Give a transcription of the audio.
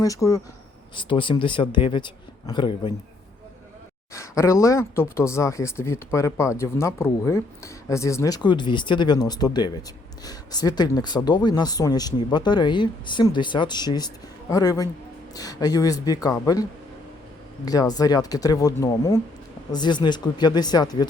Знижкою 179 гривень. Реле, тобто захист від перепадів напруги, зі знижкою 299. Світильник садовий на сонячній батареї 76 гривень. USB кабель для зарядки 3 в одному зі знижкою 50%.